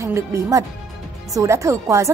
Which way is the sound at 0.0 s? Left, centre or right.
Right.